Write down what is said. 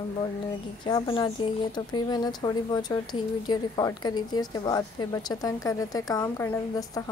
बोलने लगी क्या बना दिया ये। तो फिर मैंने थोड़ी बहुत जो थी वीडियो रिकॉर्ड करी थी। उसके बाद फिर बच्चे तंग कर रहे थे, काम करना था। दस्तरख़्वान।